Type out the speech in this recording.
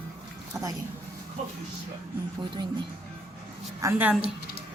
바닥에. 응, 보이도 있네. 안돼, 안돼.